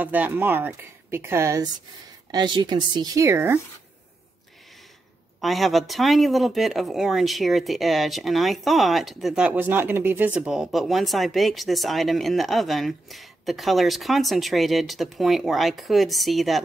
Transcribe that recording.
Of that mark, because as you can see here, I have a tiny little bit of orange here at the edge, and I thought that that was not going to be visible, but once I baked this item in the oven, the colors concentrated to the point where I could see that.